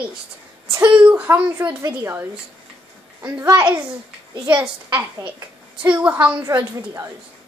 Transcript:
Reached 200 videos, and that is just epic. 200 videos.